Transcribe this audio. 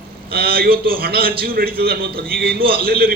ಇವತ್ತು ಹಣ ಹಂಚಿದ್ರು ನಡೀತದೆ ಅನ್ನುವಂಥದ್ದು. ಈಗ ಇನ್ನೂ ಅಲ್ಲೆಲ್ಲ.